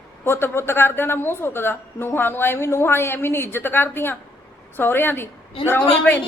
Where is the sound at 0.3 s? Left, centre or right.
Left.